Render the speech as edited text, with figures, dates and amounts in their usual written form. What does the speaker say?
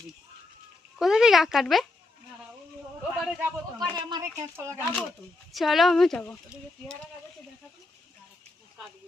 কোথা থেকে আখ কাটবে? চলো আমি যাবো।